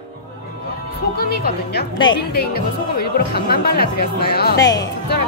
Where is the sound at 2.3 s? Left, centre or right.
Left.